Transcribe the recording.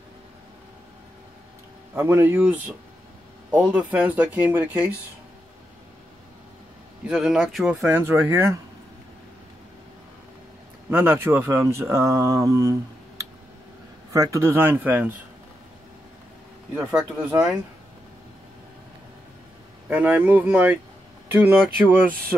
I'm going to use all the fans that came with the case. These are the Noctua fans right here. Not Noctua fans, Fractal Design fans. These are Fractal Design. And I moved my two Noctuas.